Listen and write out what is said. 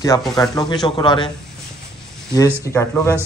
आपको कैटलॉग भी शो करा रहे हैं, ये इसकी कैटलॉग है।